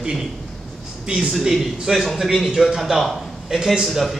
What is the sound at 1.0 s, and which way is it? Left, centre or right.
Speech, right.